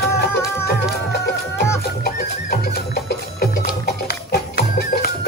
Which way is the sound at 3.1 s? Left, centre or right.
Left.